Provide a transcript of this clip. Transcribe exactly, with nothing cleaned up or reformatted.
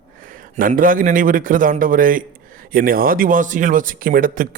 நன்றாக நினைவிருக்கிறது ஆண்டவரே, என்னை ஆதிவாசிகள் வசிக்கும் இடத்துக்கு.